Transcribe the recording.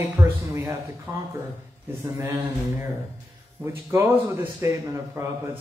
Person we have to conquer is the man in the mirror, which goes with the statement of Prabhupada.